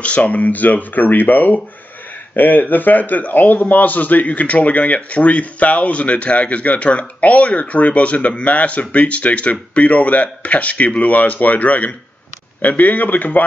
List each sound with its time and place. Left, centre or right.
0.0 s a man's voice: left